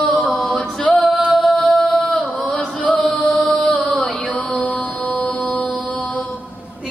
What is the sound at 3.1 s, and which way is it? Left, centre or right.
Chant, left.